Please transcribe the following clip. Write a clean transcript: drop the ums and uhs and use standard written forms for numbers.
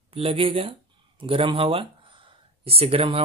लगेगा, गर्म हवा। इससे गर्म हवा।